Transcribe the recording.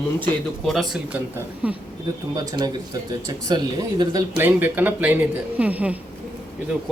ಮುಂಚೆ ಇದು ಕೋರಾ ಸಿಲ್ಕ್ ಅಂತ, ಇದು ತುಂಬಾ ಚೆನ್ನಾಗಿರ್ತತೆ ಚೆಕ್ಸ್ ಅಲ್ಲಿ. ಇದ್ರದಲ್ಲಿ ಪ್ಲೈನ್ ಬೇಕನ್ನ ಪ್ಲೈನ್ ಇದೆ. ಇದು.